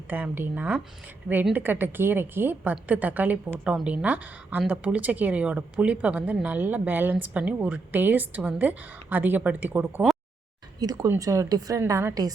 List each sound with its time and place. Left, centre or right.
0.1 s speech: right
10.8 s speech: right
11.8 s a woman's voice: right